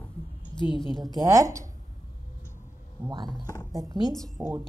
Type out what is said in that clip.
We will get 1. That means 4.